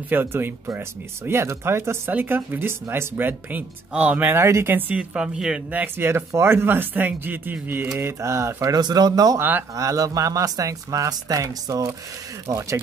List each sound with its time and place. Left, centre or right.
0.1 s speech: right
2.0 s speech: right
3.9 s a woman's voice: centre
4.3 s speech: right
4.7 s a woman's voice: right
5.9 s speech: right
8.0 s speech: right
8.7 s speech: right
9.4 s speech: right
9.8 s speech: right